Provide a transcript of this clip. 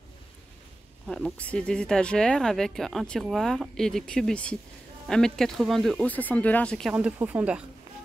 Voilà, donc c'est des étagères avec un tiroir et des cubes ici. 1,82 m haut, 62 large et 42 profondeur.